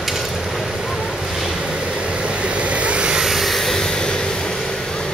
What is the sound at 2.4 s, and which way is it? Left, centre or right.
Vehicle, right.